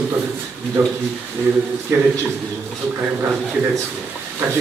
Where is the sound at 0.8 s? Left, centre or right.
Right.